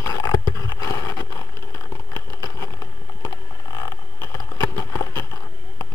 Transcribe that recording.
(no speech)